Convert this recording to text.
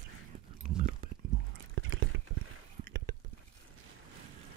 A little bit more. A little bit more. A little bit.